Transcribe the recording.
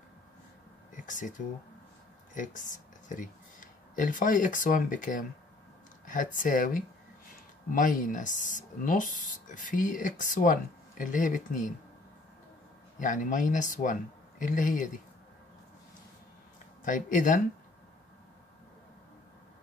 X2، X3. ال phi X1 بكام؟ هتساوي minus نص في X1 اللي هي باتنين، يعني minus 1 اللي هي دي. طيب إذا.